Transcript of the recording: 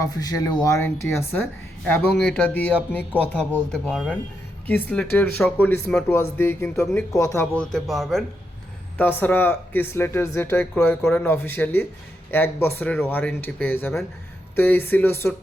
Officially warranty আছে এবং এটা দিয়ে আপনি কথা বলতে পারবেন। কিসলেটের সকল স্মার্ট ওয়াচ দিয়ে কিন্তু আপনি কথা বলতে পারবেন। তাছাড়া কিসলেটের যেটাই ক্রয় করেন অফিসিয়ালি 1 বছরের ওয়ারেন্টি পেয়ে যাবেন। তো এই ছিল ছোট্ট।